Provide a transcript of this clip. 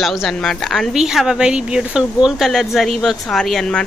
Blouse అనమాట. And we have a very beautiful gold colour zari work saree అనమాట.